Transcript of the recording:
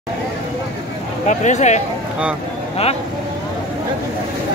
का फ्रेश आहे? हाँ. हाँ.